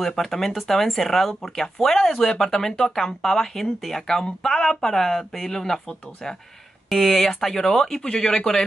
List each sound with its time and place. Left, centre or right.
0.0 s speech: centre
7.1 s speech: centre